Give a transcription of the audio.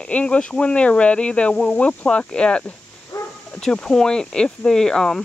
English, when they're ready, they will pluck at to point if they